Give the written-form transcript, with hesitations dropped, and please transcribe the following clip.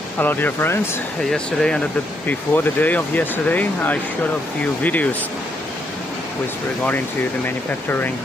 Hello dear friends, yesterday and before the day of yesterday, I showed a few videos with regarding to the manufacturing.